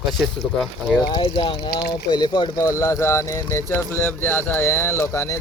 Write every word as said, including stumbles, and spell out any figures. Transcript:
कशें दिसता तुका हांगा? आयज हांगा हांव पयले फावट पावल्लो आसा आनी नेचर्स लॅब जें आसा हें लोकांनी.